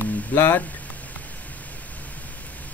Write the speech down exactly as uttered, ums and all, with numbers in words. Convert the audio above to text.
Blood.